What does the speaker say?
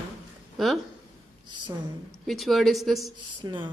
Huh? Sun. Which word is this? Snow.